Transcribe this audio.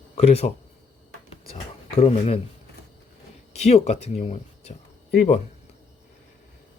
그래서 자, 그러면은 기역 같은 경우는 자, 1번.